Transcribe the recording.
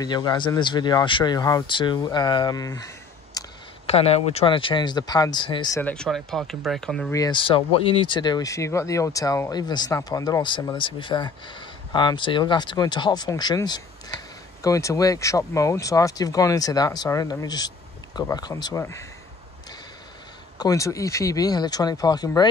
Video, guys. In this video I'll show you how to we're trying to change the pads. It's the electronic parking brake on the rear. So what you need to do, if you've got the Autel or even Snap-on, they're all similar to be fair. So you'll have to go into hot functions, go into workshop mode. So after you've gone into that, sorry, let me just go back onto it. Go into EPB, electronic parking brake.